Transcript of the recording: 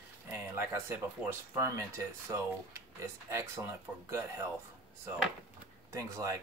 And like I said before, it's fermented, so it's excellent for gut health. So things like